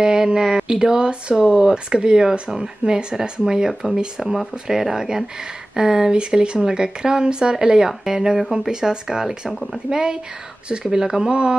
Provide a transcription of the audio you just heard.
Men idag så ska vi göra som med sådär som man gör på midsommar på fredagen. Vi ska liksom laga kransar, eller ja, några kompisar ska liksom komma till mig och så ska vi laga mat.